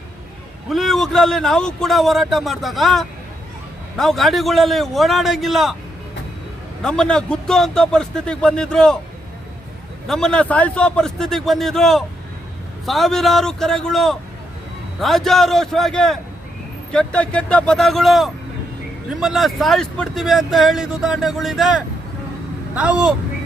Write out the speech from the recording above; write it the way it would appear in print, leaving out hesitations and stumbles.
ಹುಲಿ ಉಗ್ರಲ್ಲಿ ನಾವು ಕೂಡ ಹೋರಾಟ ಮಾಡಿದಾಗ ನಾವು ಗಾಡಿಗಳಲ್ಲಿ ಓಡಾಡಂಗಿಲ್ಲ, ನಮ್ಮನ್ನ ಗುದ್ದುವಂಥ ಪರಿಸ್ಥಿತಿಗೆ ಬಂದಿದ್ರು, ನಮ್ಮನ್ನ ಸಾಯಿಸೋ ಪರಿಸ್ಥಿತಿಗೆ ಬಂದಿದ್ರು. ಸಾವಿರಾರು ಕರೆಗಳು, ರಾಜಾರೋಷವಾಗಿ ಕೆಟ್ಟ ಕೆಟ್ಟ ಪದಗಳು, ನಿಮ್ಮನ್ನ ಸಾಯಿಸ್ಬಿಡ್ತೀವಿ ಅಂತ ಹೇಳಿದ ಉದಾಹರಣೆಗಳಿದೆ. ನಾವು.